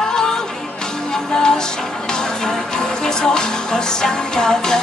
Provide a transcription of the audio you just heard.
比平庸的生活最不退缩，我想要的。